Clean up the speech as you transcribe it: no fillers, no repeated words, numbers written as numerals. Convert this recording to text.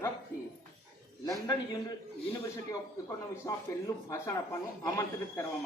તરફથી London university of ઇકોનોમિક્સમાં પહેલું ભાષણ આપવાનું આમંત્રિત કરવામાં.